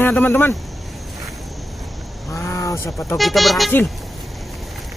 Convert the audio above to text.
Ya teman-teman. Wow, siapa tahu kita berhasil.